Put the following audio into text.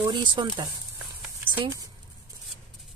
Horizontal, ¿sí?